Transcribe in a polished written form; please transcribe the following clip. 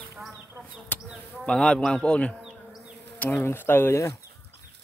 បាទហើយបងប្អូននេះស្ទើអញ្ចឹង។